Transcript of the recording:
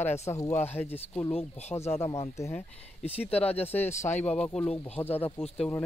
ऐसा हुआ है जिसको लोग बहुत ज़्यादा मानते हैं। इसी तरह जैसे साईं बाबा को लोग बहुत ज़्यादा पूजते हैं, उन्होंने।